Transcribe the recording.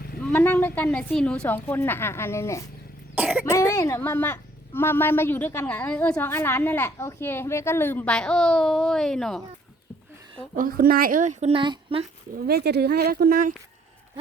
มานั่งด้วยกันหน่อยสิหนูสองคนน่ะอ่ะอันนี้เนี่ย ไม่ไม่น่ะมาอยู่ด้วยกันกับเออสองอาหลานนั่นแหละโอเคเวก็ลืมไป โอ้ยเนาะ โอ้ยคุณนายเอ้ยคุณนายมาเวจะถือให้ไว้คุณนาย